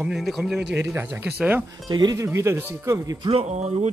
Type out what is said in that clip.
검정인데 검정은 지금 LED 하지 않겠어요? 자, LED를 위에다 뒀으니까 여기 요거.